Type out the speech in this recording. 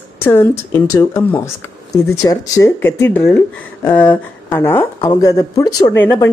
Turned into a mosque. இது church, cathedral. ஆனால் அவங்க அதை பிடிச்ச உடனே என்ன.